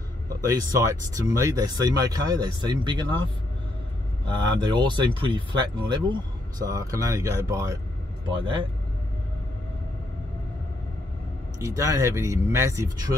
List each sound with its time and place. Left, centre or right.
0.5 s speech: centre
4.3 s speech: centre
11.6 s speech: centre